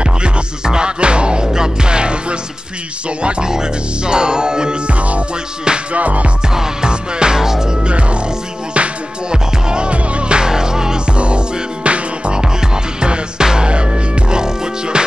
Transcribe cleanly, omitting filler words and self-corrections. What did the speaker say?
Glitters is not gold. Got platinum recipes, so I unit it so. When the situation's dollars, time to smash. 2000 0 0 party, you get the cash. When it's all said and done, we get the last laugh. Fuck what you heard.